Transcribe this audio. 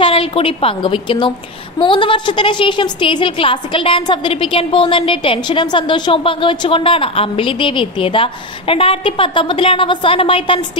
Channel കൂടി പങ്കുവയ്ക്കുന്നു. 3 വർഷത്തിന് ശേഷം സ്റ്റേജിൽ ക്ലാസിക്കൽ ഡാൻസ് അവതരിപ്പിക്കാൻ പോകുന്നതിന്റെ ടെൻഷനും സന്തോഷവും പങ്കുവച്ചുകൊണ്ടാണ് അമ്പിളി ദേവി എത്തിയത്. 2019 അവസാനമായി താൻ